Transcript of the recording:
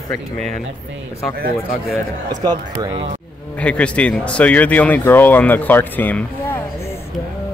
Fricked, man. It's all cool. It's all good. It's called Crane. Hey Christine, so you're the only girl on the Clark team. Yes.